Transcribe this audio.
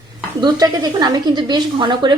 দুধটাকে দেখুন আমি কিন্তু বেশ ঘন করে